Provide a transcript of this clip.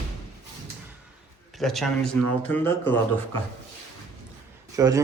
Pilləkənimizin altında qladovka. Gördüyünüz.